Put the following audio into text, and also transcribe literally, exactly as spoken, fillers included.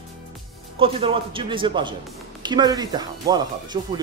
Côté droit تجيب les étagères كيما le lit تاعها. Voilà خاوتي، شوفوا.